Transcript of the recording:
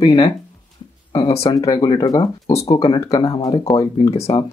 Pin है shunt regulator का, उसको कनेक्ट करना है हमारे कॉइल पिन के साथ।